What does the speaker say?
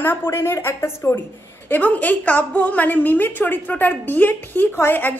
টানাপোড়েনের একটা স্টোরি। এবং এই কাব্য মানে মিমির চরিত্রটার বিয়ে ঠিক হয়।